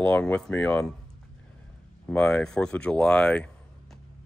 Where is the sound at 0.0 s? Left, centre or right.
Centre.